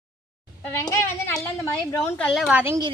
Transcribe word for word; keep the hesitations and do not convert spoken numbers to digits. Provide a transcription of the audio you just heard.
இப்போ வெங்காயம் வந்து நல்லா இந்த மாதிரி ப்ரௌன் கலரில் வதங்கி.